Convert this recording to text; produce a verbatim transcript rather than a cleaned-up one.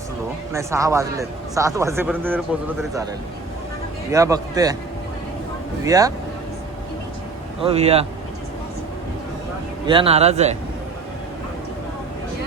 पोचलो नाही, सहा वाजलेत. सात वाजेपर्यंत जरी पोहोचलो तरी चालेल. विया बघते. विया, ओ विया, विया नाराज आहे.